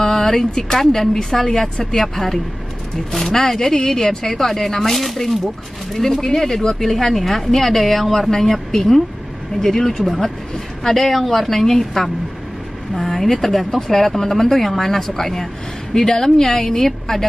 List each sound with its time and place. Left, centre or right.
0.0 s a woman's voice: centre
11.5 s a woman's voice: centre